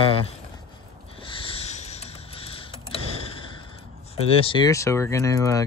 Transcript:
For this here, so we're going to